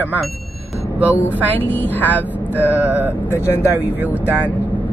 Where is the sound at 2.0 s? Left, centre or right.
Left.